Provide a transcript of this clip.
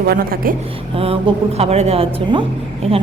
বানো থাকে গোপুর খাবারে দেওয়ার জন্য। এখানে।